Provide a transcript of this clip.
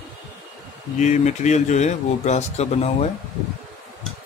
ये मटेरियल जो है वो ब्रास का बना हुआ है।